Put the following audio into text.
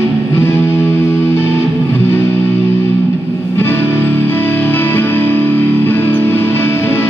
(no speech)